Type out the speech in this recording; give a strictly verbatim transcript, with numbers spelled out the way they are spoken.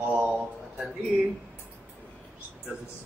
Called attendee, just because this is